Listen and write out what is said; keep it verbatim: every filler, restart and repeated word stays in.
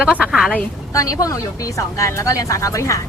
แล้วก็สาขาอะไร ตอนนี้พวกหนูอยู่ปี สอง กัน แล้วก็เรียนสาขาบริหาร